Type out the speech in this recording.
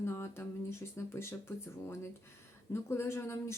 Вона там мені щось напише, подзвонить. Ну, коли вже вона мені